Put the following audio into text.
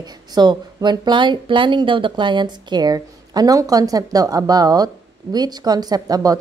So, when planning daw the client's care, anong concept daw about, which concept about